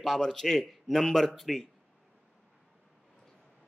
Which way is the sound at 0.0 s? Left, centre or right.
Centre.